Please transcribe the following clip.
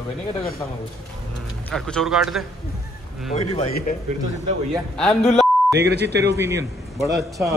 नहीं कहता करता मैं कुछ। और कुछ और काट दे। कोई नहीं भाई है। फिर तो सीधा वही है। अल्हम्दुलिल्लाह। देख रहे तेरे ओपिनियन। बड़ा अच्छा।